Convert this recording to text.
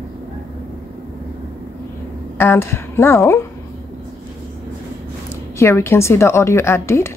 And now here we can see the audio added.